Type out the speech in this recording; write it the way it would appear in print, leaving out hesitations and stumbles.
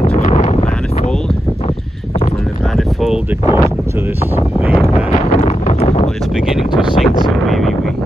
Into a manifold. From the manifold it goes into this main bag. Well, it's beginning to sink, so maybe we